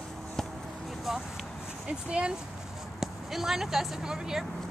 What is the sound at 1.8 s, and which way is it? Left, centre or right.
Speech, centre.